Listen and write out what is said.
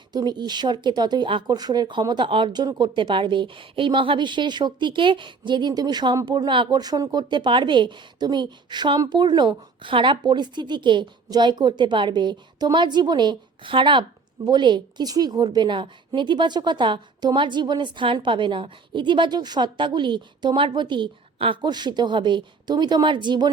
তুমি ঈশ্বরকে ততই আকর্ষণের ক্ষমতা অর্জন করতে পারবে। এই মহাবিশ্বের শক্তিকে যেদিন তুমি সম্পূর্ণ আকর্ষণ করতে পারবে, তুমি সম্পূর্ণ খারাপ পরিস্থিতিকে জয় করতে পারবে। তোমার জীবনে খারাপ বলে কিছুই ঘটবে না। নেতিবাচকতা তোমার জীবনে স্থান পাবে না। ইতিবাচক সত্তাগুলি তোমার প্রতি আকর্ষিত হবে। তুমি তোমার জীবনে।